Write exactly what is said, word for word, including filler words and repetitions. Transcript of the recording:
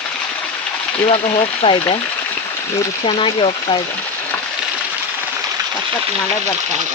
ಇವಾಗ ಹೋಗ್ತಾ ಇದೆ ನೀರು, ಚೆನ್ನಾಗಿ ಹೋಗ್ತಾ ಇದೆ. ಸಖತ್ ಮಳೆ ಬರ್ತಾ ಇದೆ.